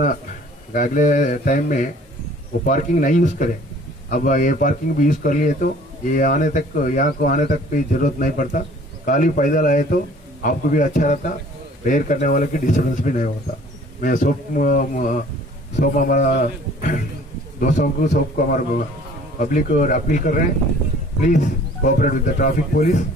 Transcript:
अगले टाइम में वो पार्किंग नहीं यूज़ करें। अब ये पार्किंग भी यूज़ कर लिए तो ये आने तक, यहाँ को आने तक कोई ज़रूरत नहीं पड़ता। खाली पैदल आए तो आपको भी अच्छा रहता, प्रेयर करने वाले की डिस्टर्बेंस भी नहीं होता। मैं सब हमारा दोस्तों को, सबको, हमारा पब्लिक को अपील कर रहे हैं, please cooperate with the traffic police.